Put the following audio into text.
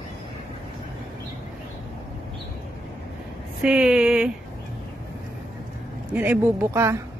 Si yan ay bubuka.